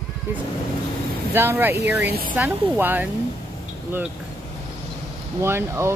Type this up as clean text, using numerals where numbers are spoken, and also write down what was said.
Down right here in San Juan, look, one of